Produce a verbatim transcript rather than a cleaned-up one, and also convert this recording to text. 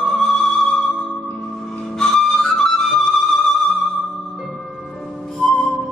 (no speech)